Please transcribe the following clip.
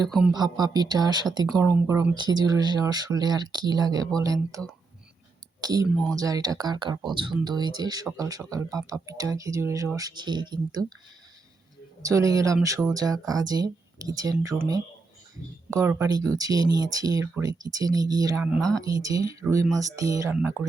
এরকম ভাপা পিঠার সাথে গরম গরম খেজুরের রস হলে আর কি লাগে বলেন তো? কি মজা! এটা কার কার পছন্দ? এই যে সকাল সকাল ভাপা পিঠা খেজুরের রস খেয়ে কিন্তু চলে গেলাম সোজা কাজে, কিচেন রুমে। ঘর বাড়ি গুছিয়ে নিয়েছি, এরপরে কিচেনে গিয়ে রান্না। এই যে রুই মাছ দিয়ে রান্না করে।